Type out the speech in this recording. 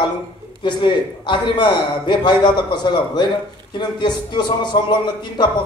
त्यसले आखिरीमा बेफाइदा त कसैलाई हुँदैन, किनभने त्योसँग संलग्न तिनवटा।